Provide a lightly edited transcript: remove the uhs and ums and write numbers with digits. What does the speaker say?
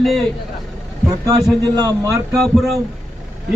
ప్రకాశం జిల్లా మార్కాపురం.